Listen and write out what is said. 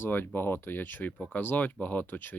Багато є що і показати, багато чого.